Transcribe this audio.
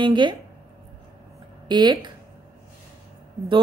1, 2।